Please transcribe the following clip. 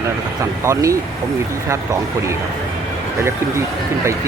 นะครับท่านตอนนี้ผมอยู่ที่ชั้น2พอดีครับ เราจะขึ้นไปที่